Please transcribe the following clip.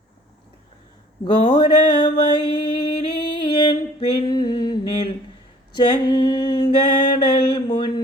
ഘോരവൈരിയൻ പിന്നിൽ ചെങ്കടൽ.